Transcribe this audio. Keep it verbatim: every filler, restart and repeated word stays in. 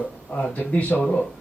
ಆ, ಜಗದೀಶ್ ಅವರು.